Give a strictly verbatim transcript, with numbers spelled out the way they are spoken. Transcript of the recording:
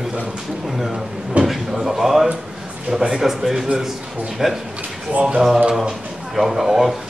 Ihr es einfach suchen in der Suchmaschine eurer Wahl oder bei hackerspaces Punkt net da, ja, oder org.